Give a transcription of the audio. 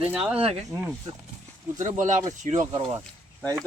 લઈને આવે છે કે કૂતરો બોલે આપણે શીરો કરવા છે. ના, એ.